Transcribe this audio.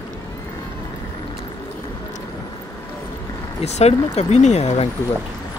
इस साइड में कभी नहीं आया वैंकूवर।